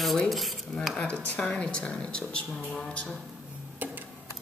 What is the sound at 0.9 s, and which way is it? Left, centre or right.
Speech, centre.